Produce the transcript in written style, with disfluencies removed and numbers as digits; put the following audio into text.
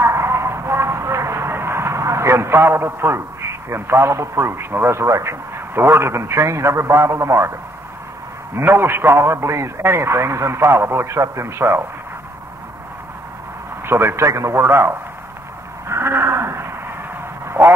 Infallible proofs. Infallible proofs in the resurrection. The word has been changed in every Bible in the market. No scholar believes anything is infallible except himself. So they've taken the word out.